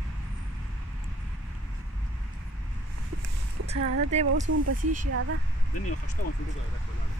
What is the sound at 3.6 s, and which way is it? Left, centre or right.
Speech, centre.